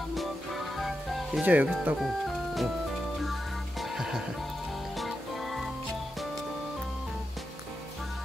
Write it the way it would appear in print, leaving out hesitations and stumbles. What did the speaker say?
데이지야 여기 있다고. 어.